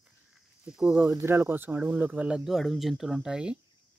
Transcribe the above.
ఎక్కువగా వజ్రాల కోసం అడవుల్లోకి వెళ్ళొద్దు, అడవి జంతువులు ఉంటాయి.